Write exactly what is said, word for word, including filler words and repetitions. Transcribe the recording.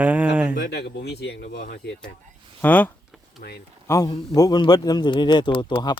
ถ้ามันเบิดได้ก็บ่มีเสียงแล้วบ่เฮาเสียใจ ฮะ ไม่ เอ้าบ่มันเบิดน้ำอยู่นี่เด้ตัวตัวฮับ.